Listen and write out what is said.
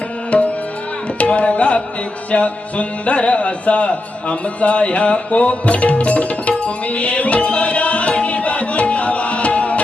स्वर्गापेक्षा सुंदर असा आमचा ह्या कोकण. तुम्ही येऊन बघा आणि बघून जावा.